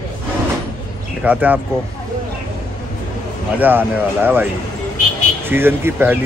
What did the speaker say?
दिखाते हैं आपको, मज़ा आने वाला है भाई। सीजन की पहली।